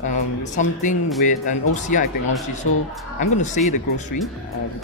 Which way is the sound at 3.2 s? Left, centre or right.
Centre.